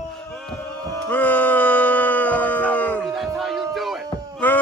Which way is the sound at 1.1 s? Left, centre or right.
Centre.